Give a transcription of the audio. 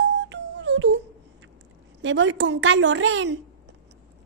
Me voy con Kylo Ren.